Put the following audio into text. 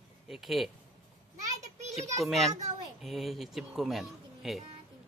एक हे चिपकू मॅन, हे चिपकू मॅन हे.